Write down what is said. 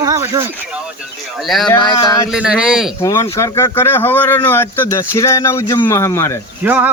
અલ્યા માઈક આંગલી નહીં. ફોન કર કર કરે હવારનો. આજ તો દશેરા એના ઉજમમાં મારે. કયો?